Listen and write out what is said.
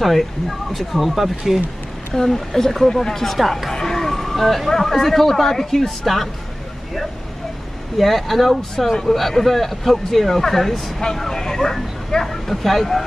Sorry, what's it called? Barbecue? Is it called a barbecue stack? Is it called a barbecue stack? Yeah, and also with a Coke Zero, please. Okay.